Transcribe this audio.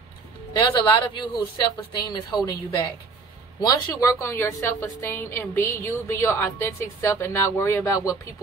There's a lot of you whose self-esteem is holding you back. Once you work on your self-esteem and be you, be your authentic self and not worry about what people